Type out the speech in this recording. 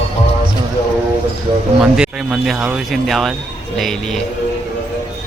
મંદિર મંદિર સારું છે ને, ત્યાં લઈ લઈએ.